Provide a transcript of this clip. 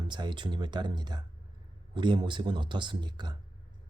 감사히 주님을 따릅니다. 우리의 모습은 어떻습니까?